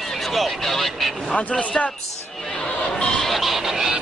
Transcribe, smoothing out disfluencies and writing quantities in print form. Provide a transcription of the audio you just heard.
Let's go. Onto the steps.